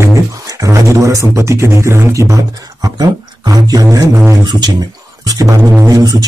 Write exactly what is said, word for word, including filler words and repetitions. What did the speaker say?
राज्य द्वारा संपत्ति के अधिग्रहण की बात आपका कहाँ किया गया है? नौवीं अनुसूची में। उसके बाद में नौवीं अनुसूची।